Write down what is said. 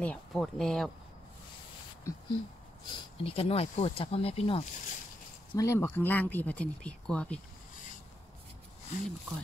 แล้ว โพดแล้ว อันนี้ก็น้อยโพดจ้ะพ่อแม่พี่น้อง มาเล็มออกข้างล่างพี้ บัดนี้พี้ กอพี้ มาเล็มออกก่อน